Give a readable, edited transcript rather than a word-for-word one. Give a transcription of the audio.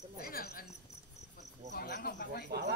ไอ้นั่นอันกองหลังเขาไป